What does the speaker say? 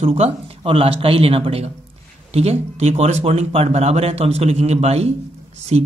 शुरू का और लास्ट का ही लेना पड़ेगा, ठीक है। तो ये कॉरेस्पॉन्डिंग पार्ट बराबर है, तो हम इसको लिखेंगे बाई CP।